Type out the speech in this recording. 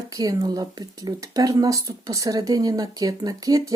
Кинула петлю. Тепер у нас тут посередині накид. Накид.